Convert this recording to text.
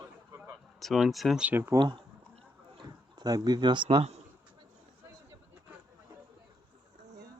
Słońce, ciepło. Tak jakby wiosna.